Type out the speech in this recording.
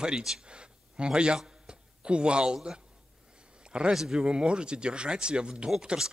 Говорить, моя кувалда. Разве вы можете держать себя в докторском